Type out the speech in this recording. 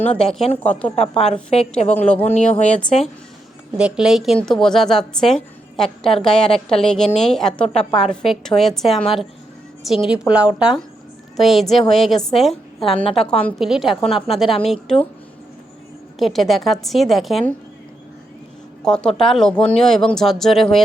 দেখেন কতটা পারফেক্ট এবং লোভনীয় হয়েছে, দেখলেই কিন্তু বোঝা যাচ্ছে একটার গায়ে আর একটা লেগে নেই, এতটা পারফেক্ট হয়েছে আমার চিংড়ি পোলাওটা। তো এই যে হয়ে গেছে রান্নাটা কমপ্লিট। এখন আপনাদের আমি একটু কেটে দেখাচ্ছি, দেখেন কতটা লোভনীয় এবং ঝরঝরে হয়ে।